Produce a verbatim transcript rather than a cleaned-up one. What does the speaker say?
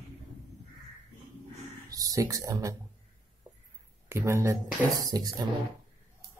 six millimeters. Given length is six millimeters.